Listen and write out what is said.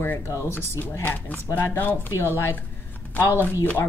Where it goes and see what happens. But I don't feel like all of you are